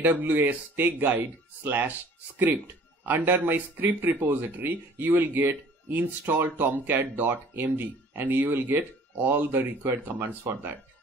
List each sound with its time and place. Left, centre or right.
0.0 s speech: right